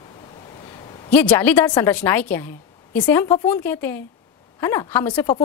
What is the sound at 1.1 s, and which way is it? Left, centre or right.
A woman's voice, centre.